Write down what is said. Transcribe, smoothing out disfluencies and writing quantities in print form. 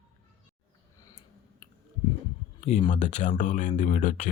ఈ మధ్య చాలా రోజులైంది వీడియో.